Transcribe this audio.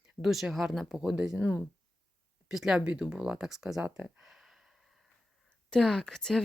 Дуже гарна погода. Ну, після обіду була, так сказати. Так, це.